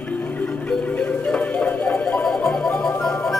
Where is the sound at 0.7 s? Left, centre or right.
Left.